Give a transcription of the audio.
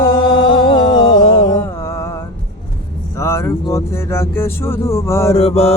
তার পথে ডাকে শুধু বারবার।